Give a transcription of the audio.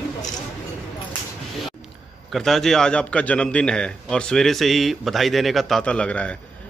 करतार जी, आज आपका जन्मदिन है और सवेरे से ही बधाई देने का तांता लग रहा है।